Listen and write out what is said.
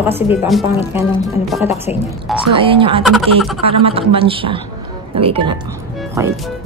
Kasi diba, ang pangit nga nung, ano, pakita ko sa inyo. So, ayan yung ating cake para matakban siya. Lagay ko na to. Okay.